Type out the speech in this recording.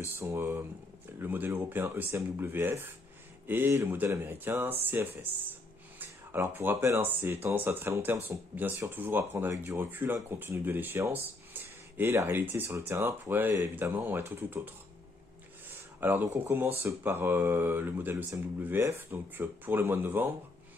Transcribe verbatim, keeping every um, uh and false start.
Sont euh, le modèle européen E C M W F et le modèle américain C F S. Alors pour rappel, hein, ces tendances à très long terme sont bien sûr toujours à prendre avec du recul, hein, compte tenu de l'échéance, et la réalité sur le terrain pourrait évidemment être tout autre. Alors donc on commence par euh, le modèle E C M W F, donc pour le mois de novembre.